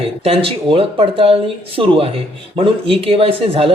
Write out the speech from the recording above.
त्यांची ओळख पडताळणी सुरू आहे. म्हणून eKYC झालं.